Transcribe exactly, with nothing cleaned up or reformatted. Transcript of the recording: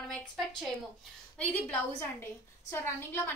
మనం ఎక్స్పెక్ట్ చేయము. ఇది బ్లౌజ్ అండి. సో రన్నింగ్ లో.